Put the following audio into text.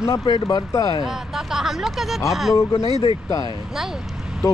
अपना पेट भरता है। हाँ, तो हम लोग के देता है। आप लोगों को नहीं देखता है। नहीं। तो।